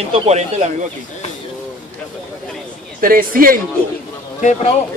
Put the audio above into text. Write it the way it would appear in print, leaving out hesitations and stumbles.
140 el amigo aquí. 300. ¿Qué, bravo?